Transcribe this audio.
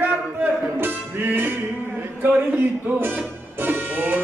Mi cariñito.